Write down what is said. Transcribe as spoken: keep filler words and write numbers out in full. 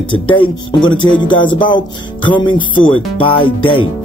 Today, I'm gonna tell you guys about coming forth by day.